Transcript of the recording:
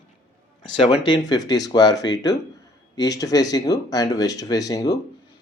1750 square feet, east facing and west facing.